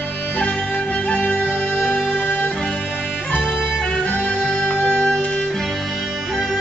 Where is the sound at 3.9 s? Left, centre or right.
Left.